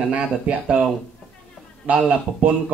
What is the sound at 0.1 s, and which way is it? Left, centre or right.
Speech, right.